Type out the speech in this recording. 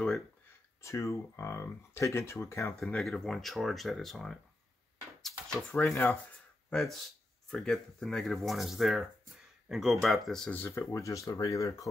It to take into account the -1 charge that is on it. So for right now, let's forget that the -1 is there and go about this as if it were just a regular